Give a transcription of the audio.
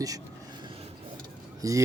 Є.